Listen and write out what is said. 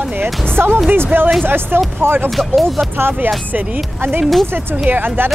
On it. Some of these buildings are still part of the old Batavia city, and they moved it to here, and that